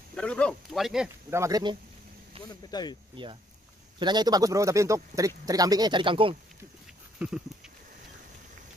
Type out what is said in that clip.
Udah dulu bro, balik nih, udah maghrib nih. Iya. Sebenarnya itu bagus bro, tapi untuk cari kambing nih, cari kangkung.